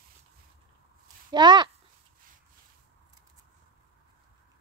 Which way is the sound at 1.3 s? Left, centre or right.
Centre.